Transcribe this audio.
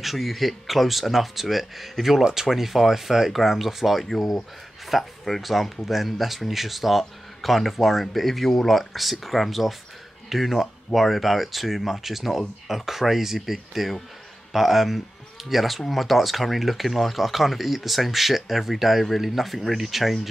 Sure you hit close enough to it. If you're like 25, 30 grams off like your fat, for example, then that's when you should start kind of worrying. But if you're like 6 grams off, do not worry about it too much. It's not a crazy big deal. But yeah, that's what my diet's currently looking like. I kind of eat the same shit every day, really. Nothing really changes.